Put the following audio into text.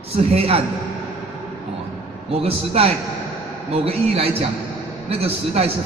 是黑暗的。哦，某个时代，某个意义来讲，那个时代是。